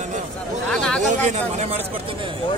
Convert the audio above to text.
ಹೋಗಿ ನಾನು ಮನೆ ಮಾಡಿಸ್ಕೊಡ್ತೀನಿ.